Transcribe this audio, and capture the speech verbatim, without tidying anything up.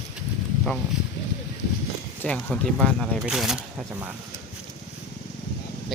ต้อง แจ้งคนที่บ้านอะไรไปด้วยนะ ถ้าจะมา